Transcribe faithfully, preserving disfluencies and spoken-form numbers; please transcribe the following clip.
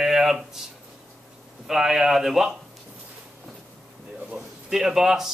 Via the what? Data bus. Data bus.